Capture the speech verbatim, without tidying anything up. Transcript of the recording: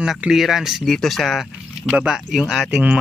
Na clearance dito sa baba yung ating.